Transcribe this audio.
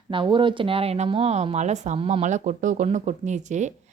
நான் ஊற வச்ச நேரம் என்னமோ மழை செம்ம மழை கொட்டு கொன்னு கொட்டினிச்சு.